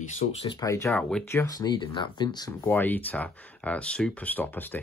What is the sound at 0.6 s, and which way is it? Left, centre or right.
Speech, left.